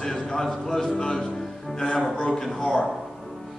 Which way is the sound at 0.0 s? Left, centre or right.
Centre.